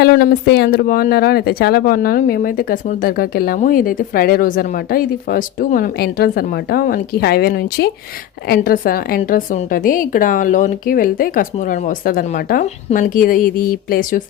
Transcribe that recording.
Hello నమస్తే, అందరూ బాగున్నారా? నేనైతే చాలా బాగున్నాను. మేమైతే కసుమూరు దర్గాకి వెళ్ళాము. ఇదైతే ఫ్రైడే రోజు అనమాట. ఇది ఫస్ట్ మనం ఎంట్రన్స్ అనమాట. మనకి హైవే నుంచి ఎంట్రన్స్ ఉంటుంది. ఇక్కడ లోన్కి వెళ్తే కసుమూరు అని వస్తుంది అనమాట. మనకి ఇది ప్లేస్ చూస్తే.